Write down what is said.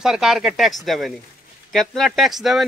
सरकार के टैक्स देवेनी, कितना टैक्स देवेनी?